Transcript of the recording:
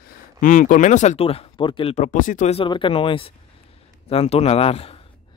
Con menos altura, porque el propósito de esa alberca no es tanto nadar.